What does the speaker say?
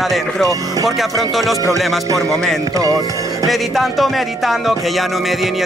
Adentro, porque afronto los problemas por momentos. Meditando, meditando, que ya no me di ni.